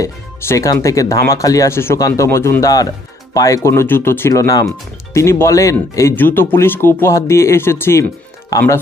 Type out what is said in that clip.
সেখান থেকে ধামাখালি আসে সুকান্ত মজুমদার। পায়ে কোনো জুতো ছিল না। তিনি বলেন, এই জুতো পুলিশকে উপহার দিয়ে এসেছি। আমরা।